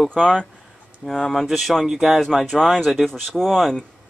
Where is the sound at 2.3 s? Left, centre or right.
Centre.